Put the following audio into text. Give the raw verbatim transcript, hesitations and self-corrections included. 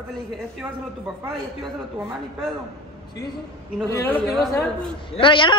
Le dije, esto iba a hacerlo tu papá y esto iba a hacerlo tu mamá, ni pedo. Sí, sí. Y no era lo que iba a hacer, pues. Pero ya no.